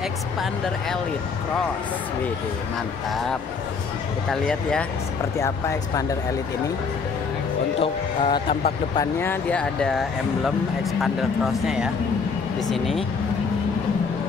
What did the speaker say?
Xpander Elite Cross. Widih, mantap. Kita lihat ya seperti apa Xpander Elite ini. Untuk tampak depannya dia ada emblem Xpander Crossnya ya di sini.